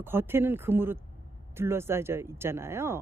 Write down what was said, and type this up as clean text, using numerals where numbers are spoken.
겉에는 금으로 둘러싸져 있잖아요.